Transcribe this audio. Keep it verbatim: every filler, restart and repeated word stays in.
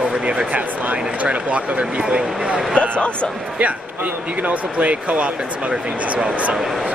Over the other cat's line and try to block other people. Uh, That's awesome. Yeah, you, you can also play co-op and some other things as well. So.